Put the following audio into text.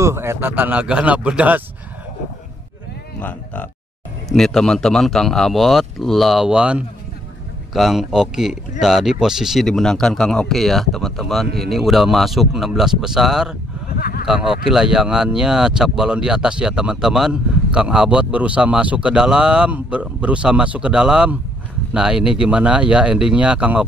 Eta tanagana bedas. Mantap. Ini teman-teman, Kang Abot lawan Kang Oki. Tadi posisi dimenangkan Kang Oki ya teman-teman. Ini udah masuk 16 besar. Kang Oki layangannya cap balon di atas ya teman-teman. Kang Abot berusaha masuk ke dalam, berusaha masuk ke dalam. Nah ini gimana ya endingnya Kang Oki.